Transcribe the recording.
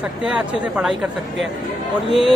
सकते हैं, अच्छे से पढ़ाई कर सकते हैं। और ये।